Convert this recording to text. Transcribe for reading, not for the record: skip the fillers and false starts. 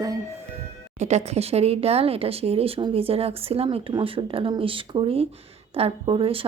এটা খেসারি ডাল, এটা সেই সময় ভেজে রাখছিলাম, একটু মসুর ডালও মিক্স করি। তারপরে।